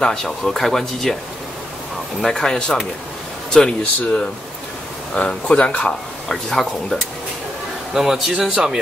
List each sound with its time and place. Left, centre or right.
0.0 s speech: centre
2.2 s speech: centre
6.2 s speech: centre
7.9 s a man's voice: centre